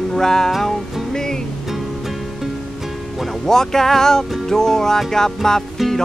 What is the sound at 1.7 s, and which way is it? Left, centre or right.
Music, centre.